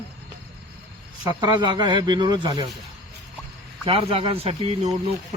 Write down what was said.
17 जागा ह्या बिनविरोध झाल्या होत्या. चार जागांसाठी निवडणूक.